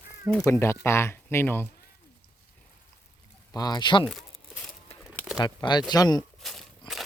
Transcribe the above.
โอ้เพิ่นดักปลาในหนอง ปลาช่อน ดักปลาช่อน